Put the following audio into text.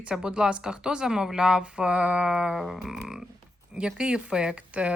Будь ласка, хто замовляв, який ефект?